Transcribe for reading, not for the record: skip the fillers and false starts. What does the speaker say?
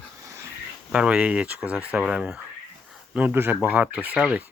Перше яєчко за все время. Ну, дуже багато селих.